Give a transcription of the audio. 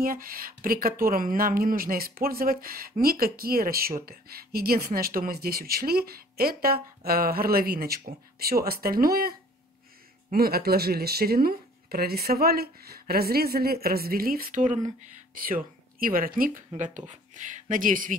При котором нам не нужно использовать никакие расчеты. Единственное, что мы здесь учли, это горловиночку. Все остальное мы отложили ширину, прорисовали, разрезали, развели в сторону. Все, и воротник готов. Надеюсь, видео.